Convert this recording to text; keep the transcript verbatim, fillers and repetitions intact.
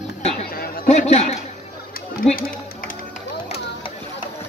Kocha.